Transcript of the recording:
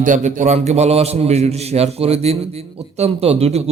যদি আপনি কোরআনকে ভালোবাসেন, ভিডিওটি শেয়ার করে দিন। অত্যন্ত দুটি।